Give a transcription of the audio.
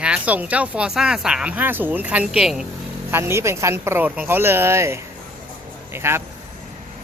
ฮะส่งเจ้า Forza 350 คันเก่ง คันนี้เป็นคันโปรดของเขาเลย นะครับ